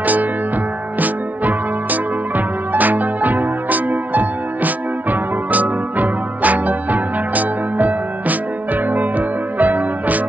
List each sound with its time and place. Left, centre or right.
0.0 s music: right